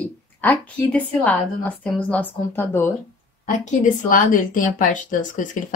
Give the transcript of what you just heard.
Aqui desse lado nós temos nosso computador. Aqui desse lado ele tem a parte das coisas que ele